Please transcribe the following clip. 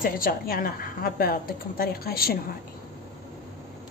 استعجال، يعني حابة أعطيكم طريقة. شنو هاي؟